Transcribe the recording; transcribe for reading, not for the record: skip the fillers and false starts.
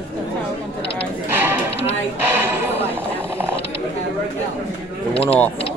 They're one off.